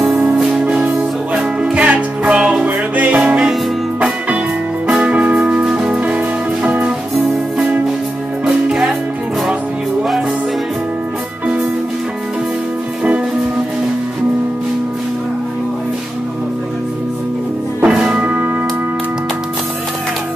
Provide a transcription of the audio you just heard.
So let the cats crawl where they may. A cat can cross the USA.